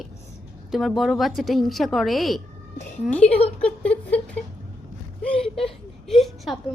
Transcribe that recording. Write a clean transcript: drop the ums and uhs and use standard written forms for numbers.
তোমার বড় বাচ্চাটা হিংসা করে। কি করতেছে? সাপের।